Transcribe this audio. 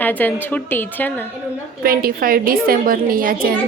આજે છુટ્ટી છે ને, 25 ડિસેમ્બરની આજે.